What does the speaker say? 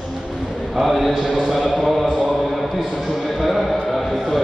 A vidjet ćemo sada prolaz ovdje na 1000 metara, dakle to je